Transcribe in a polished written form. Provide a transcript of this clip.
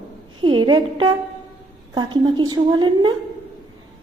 এর একটা। কাকিমা কিছু বলেন না?